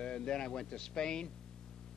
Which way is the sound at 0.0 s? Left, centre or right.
Centre.